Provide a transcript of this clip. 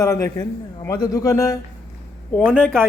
তারা দেখেন আমাদের দোকানে অনেক।